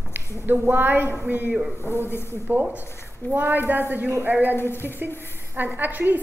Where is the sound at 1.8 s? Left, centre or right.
Left.